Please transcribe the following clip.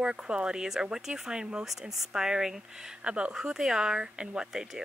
Qualities, or what do you find most inspiring about who they are and what they do?